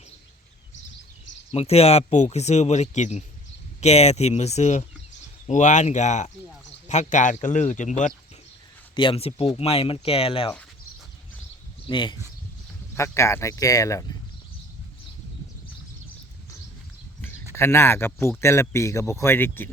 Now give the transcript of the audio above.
บางเทื่อปลูกซื่อๆ บ่ได้กิน แก่ถิ่มซื่อๆ เมื่อวานก็ผักกาดก็รื้อจนเบิด เตรียมสิปลูกใหม่ มันแก่แล้ว นี่ ผักกาดนะแก่แล้ว คะน้าก็ปลูกแต่ละปีก็บ่ค่อยได้กิน